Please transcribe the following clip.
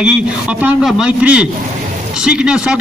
लागि अपाङ्ग मैत्री सिक्न।